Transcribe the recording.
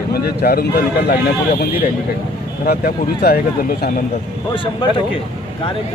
म्हणजे 4 जूनचा निकाल लागण्यापूर्वी आपण जी रॅली काढली, तर हा त्यापूर्वीचा आहे का जल्लोष आनंदाचा? हो, 100%.